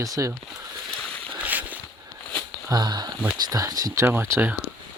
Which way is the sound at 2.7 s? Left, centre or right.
Right.